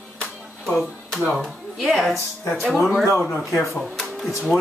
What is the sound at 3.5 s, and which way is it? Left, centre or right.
Speech, centre.